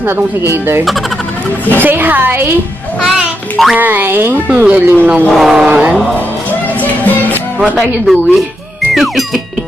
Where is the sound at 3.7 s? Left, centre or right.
Right.